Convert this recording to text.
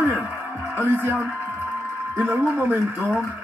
Bien, Alicia, en algún momento.